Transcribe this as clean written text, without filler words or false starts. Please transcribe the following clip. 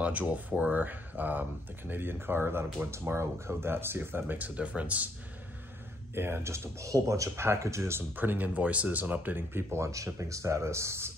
Module for the Canadian car. That'll go in tomorrow. We'll code that, see if that makes a difference. And just a whole bunch of packages and printing invoices and updating people on shipping status.